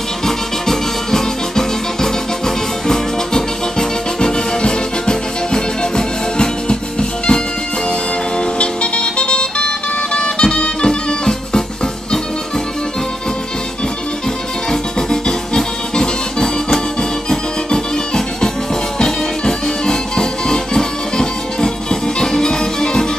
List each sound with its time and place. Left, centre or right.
0.2 s music: centre
14.7 s music: centre